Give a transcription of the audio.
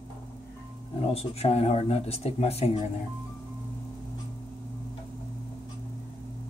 And also trying hard not to stick my finger in there.